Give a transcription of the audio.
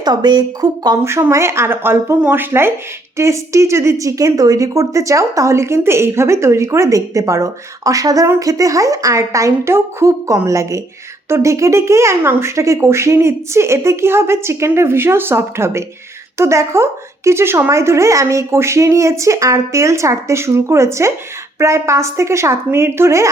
তবে খুব কম সময়ে আর অল্প মশলায় টেস্টি যদি চিকেন তৈরি করতে চাও তাহলে কিন্তু এইভাবে তৈরি করে দেখতে পারো, অসাধারণ খেতে হয় আর টাইমটাও খুব কম লাগে। তো ঢেকে ঢেকেই আমি মাংসটাকে কষিয়ে নিচ্ছি, এতে কি হবে, চিকেনটা ভীষণ সফট হবে। তো দেখো কিছু সময় ধরে আমি কষিয়ে নিয়েছি আর তেল ছাড়তে শুরু করেছে। প্রায় 5 থেকে 7 মিনিট ধরে।